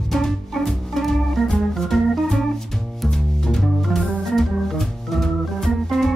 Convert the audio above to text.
(no speech)